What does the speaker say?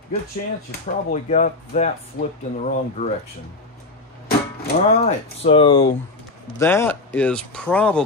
Good chance you probably got that flipped in the wrong direction. All right, so that is probably